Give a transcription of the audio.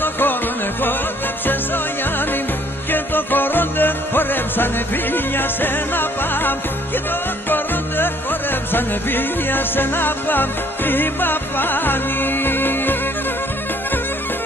Το χορόν εχόρεψε σο Γιάννη μ' και το χορόν τ' εχόρεψαν, επήα σε να πάμ', και το χορόν τ' εχόρεψαν, επήα σε να πάμ' την παπάνη.